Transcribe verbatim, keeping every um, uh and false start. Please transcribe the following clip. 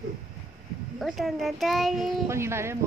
Con nhìn lại đây.